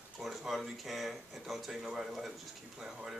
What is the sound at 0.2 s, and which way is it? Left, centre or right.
Speech, centre.